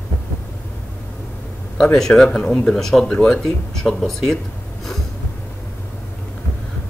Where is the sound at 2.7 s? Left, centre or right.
Centre.